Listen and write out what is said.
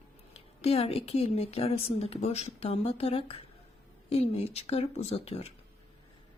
Diğer iki ilmekle arasındaki boşluktan batarak ilmeği çıkarıp uzatıyorum.